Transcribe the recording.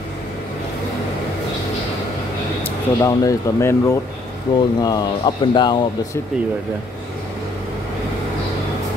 So down there is the main road going up and down of the city right there.